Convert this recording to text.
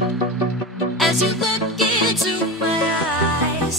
As you look into my eyes.